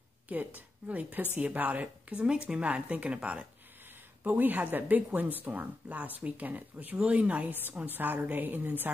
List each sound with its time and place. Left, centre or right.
0.3 s a woman's voice: right